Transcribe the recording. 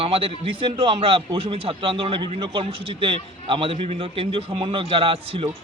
আমাদের রিসেন্টও আমরা বৈষম্য ছাত্র আন্দোলনের বিভিন্ন কর্মসূচিতে আমাদের বিভিন্ন কেন্দ্রীয় সমন্বয়ক যারা ছিল।